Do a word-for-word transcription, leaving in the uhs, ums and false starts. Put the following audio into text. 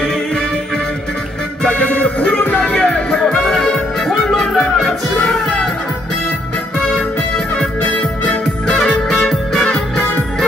자, 계속해서 푸른 날개 타고 하늘을 홀로 날아갑시다.